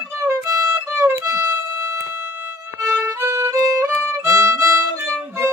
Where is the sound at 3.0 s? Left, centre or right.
Right.